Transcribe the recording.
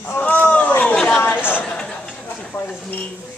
Oh, guys. She part is mean.